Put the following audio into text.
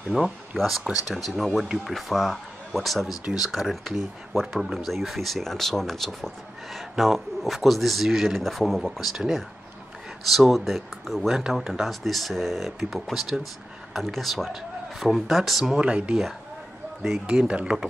You ask questions, what do you prefer? What service do you use currently? What problems are you facing? And so on and so forth. Now, of course, this is usually in the form of a questionnaire. So they went out and asked these people questions, and guess what? From that small idea, they gained a lot of